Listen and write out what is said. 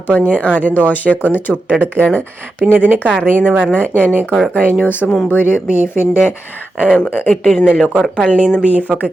അപ്പോൾ ഞാൻ ആദ്യം ദോശയൊക്കെ ഒന്ന് ചുട്ടെടുക്കുകയാണ്. പിന്നെ ഇതിന് കറി എന്ന് പറഞ്ഞാൽ ഞാൻ കഴിഞ്ഞ ദിവസം മുമ്പ് ഒരു ബീഫിന്റെ ഇട്ടിരുന്നല്ലോ, പള്ളിയിൽ നിന്ന് ബീഫൊക്കെ.